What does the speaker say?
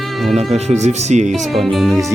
Вона каже, що зі всієї Іспанії у них.